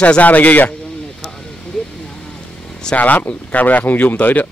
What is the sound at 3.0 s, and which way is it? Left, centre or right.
Speech, left.